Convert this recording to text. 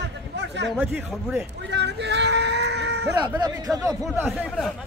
سلامتی قربونه. برا برا بی قضا پول بحثی برا.